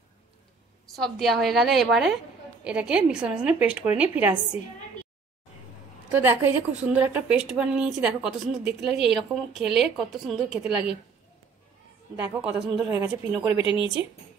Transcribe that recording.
সব দেওয়া হয়ে গেলে এবারে এটাকে মিক্সার মেশিনে পেস্ট করে নিয়ে ফিরে আসছি। তো দেখো এই যে খুব সুন্দর একটা পেস্ট বানিয়ে নিয়েছি, দেখো কত সুন্দর দেখতে লাগছে। এইরকম খেলে কত সুন্দর খেতে লাগে। দেখো কত সুন্দর হয়ে গেছে, পিনো করে বেটে নিয়েছি।